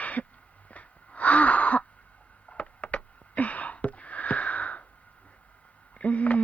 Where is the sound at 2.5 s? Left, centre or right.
Left.